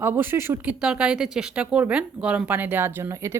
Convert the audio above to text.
অবশ্যই শুটকির তরকারিতে চেষ্টা করবেন গরম পানি দেওয়ার জন্য, এতে।